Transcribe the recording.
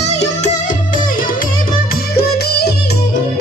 தந்தையும் எமக்கு நீயே.